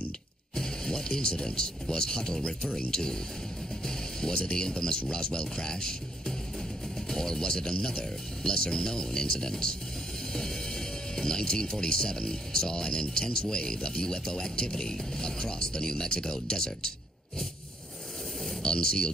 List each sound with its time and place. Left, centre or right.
0.6 s a man's voice: left
18.6 s speech: left